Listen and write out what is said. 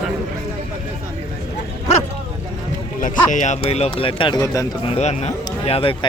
1,50,000 లోపల అయితే అడగొద్దు అంటున్నాడు అన్న. 50.